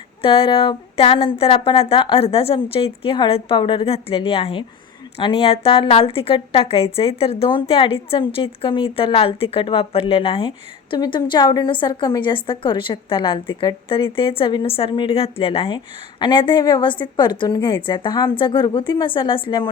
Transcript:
तर त्यानंतर आपण आता अर्धा चमचा इतकी हळद पावडर घातलेली आहे आणि आता लाल तिखट टाकायचं आहे. तर 2 ते 2.5 चमचे इतकं मी इथं लाल तिखट वापरलेलं आहे. तुम्ही तुमच्या आवडीनुसार कमी जास्त करू शकता लाल तिखट. तर इथे चवीनुसार मीठ घातलेलं आहे आणि आता हे व्यवस्थित परतून घ्यायचं आहे. आता हा आमचा घरगुती मसाला असल्यामुळे.